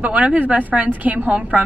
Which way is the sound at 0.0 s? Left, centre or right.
Right.